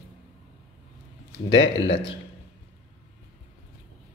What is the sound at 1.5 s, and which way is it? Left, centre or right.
Speech, left.